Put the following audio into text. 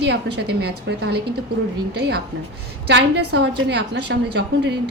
আপনার সাথে ম্যাচ করে তাহলে কিন্তু পুরো রিডিংটাই আপনার। টাইমলেস হওয়ার জন্য আপনার সামনে যখন রিডিংটা